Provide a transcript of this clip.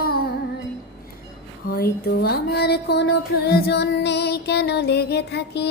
হয়তো আমার কোনো প্রয়োজন নেই, কেন লেগে থাকি।